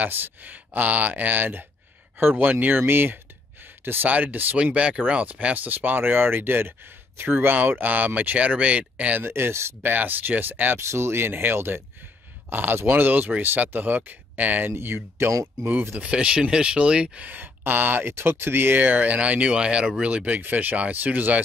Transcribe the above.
And heard one near me, decided to swing back around. It's past the spot I already did. Threw out my chatterbait, and this bass just absolutely inhaled it. It's one of those where you set the hook and you don't move the fish initially. It took to the air, and I knew I had a really big fish on. As soon as I